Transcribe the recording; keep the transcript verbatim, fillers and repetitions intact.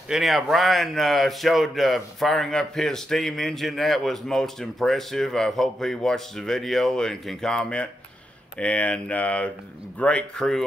Anyhow, Brian uh, showed uh, firing up his steam engine. That was most impressive. I hope he watches the video and can comment. And uh, great crew.